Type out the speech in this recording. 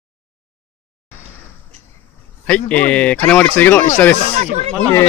はい、金丸中の石田です。